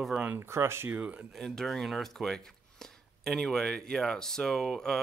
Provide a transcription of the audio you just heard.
Over and crush you during an earthquake. Anyway, yeah, so.